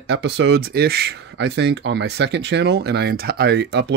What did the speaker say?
episodes-ish, I think, on my second channel, and I uploaded